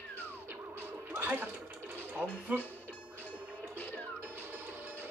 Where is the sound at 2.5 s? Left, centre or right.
Right.